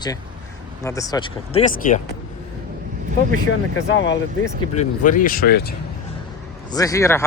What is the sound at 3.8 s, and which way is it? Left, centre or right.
Speech, left.